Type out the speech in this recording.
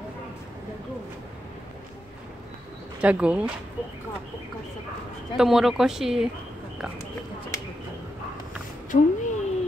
Jagung. Tomorokoshi. Comel.